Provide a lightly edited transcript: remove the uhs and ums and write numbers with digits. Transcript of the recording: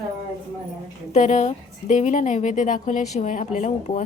तर देवीला नैवेद्य दाखवल्याशिवाय आपल्याला उपवास.